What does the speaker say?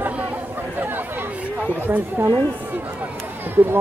To the French Cummins. A good.